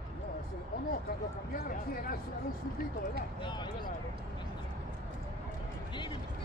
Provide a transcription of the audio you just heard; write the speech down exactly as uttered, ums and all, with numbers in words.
No, ese, oh no, lo cambiaron, sí, era, era un zurdito, ¿verdad?